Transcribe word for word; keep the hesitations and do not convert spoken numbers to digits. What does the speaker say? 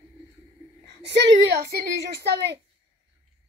C'est lui là, c'est lui, je le savais.